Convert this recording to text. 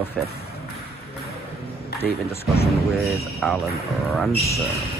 Fifth. Deep in discussion with Alan Ransom.